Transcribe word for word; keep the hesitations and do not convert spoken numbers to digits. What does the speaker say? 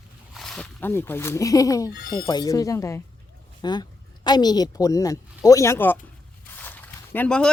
อันนี้ข่อยอยู่นี่ หูข่อยอยู่นี่ ซื้อจังใด ฮะไอ้มีเหตุผลนั่นโอ้ยอิหยังก็แม่นบ่เฮ้ย